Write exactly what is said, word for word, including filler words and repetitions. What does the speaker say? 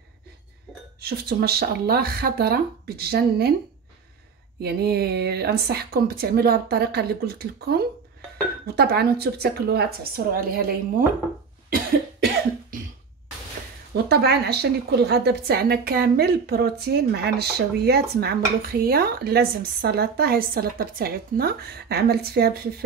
شفتوا ما شاء الله خضرة بتجنن، يعني أنصحكم بتعملوها بالطريقة اللي قلت لكم. وطبعا أنتم بتاكلوها تعصروا عليها ليمون. وطبعا عشان يكون الغداء بتاعنا كامل بروتين مع نشويات مع ملوخية، لازم السلطة. هاي السلطة بتاعتنا عملت فيها بفلفل.